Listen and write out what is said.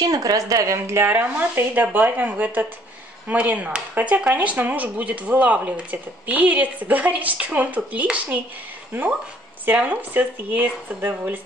Раздавим для аромата и добавим в этот маринад. Хотя, конечно, муж будет вылавливать этот перец, говорить, что он тут лишний, но все равно все съест с удовольствием.